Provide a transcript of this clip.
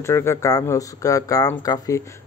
का काम है उसका काम काफ़ी।